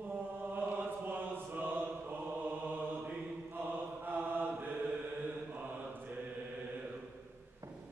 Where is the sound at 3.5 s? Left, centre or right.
Right.